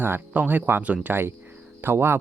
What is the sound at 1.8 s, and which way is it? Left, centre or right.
Speech, right.